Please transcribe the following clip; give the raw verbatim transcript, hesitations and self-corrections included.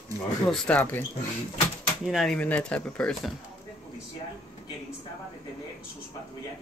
Well, stop it. You're not even that type of person.